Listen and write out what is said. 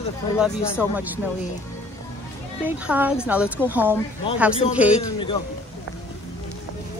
I love you so much, Millie. Big hugs. Now let's go home, have some cake.